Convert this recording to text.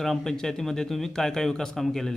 ग्रामपंचायतीमध्ये तुम्ही काय काय विकास कामं केलेले?